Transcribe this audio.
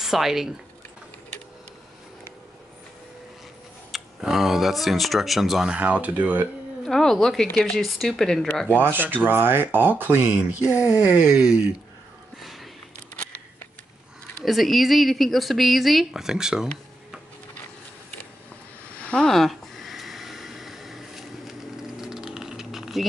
Siding. Oh, that's the instructions on how to do it. Oh, look, it gives you stupid instructions. Wash, dry, all clean. Yay! Is it easy? Do you think this will be easy? I think so. Huh. You